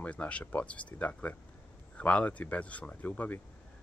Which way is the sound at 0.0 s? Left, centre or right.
Centre.